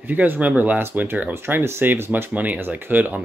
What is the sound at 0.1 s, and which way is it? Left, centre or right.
Speech, right.